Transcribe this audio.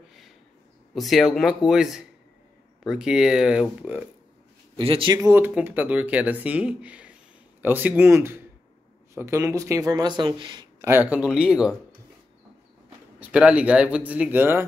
ou se é alguma coisa. Porque eu já tive outro computador que era assim, é o segundo. Só que eu não busquei informação. Aí, ó, quando liga, ó, esperar ligar, eu vou desligar.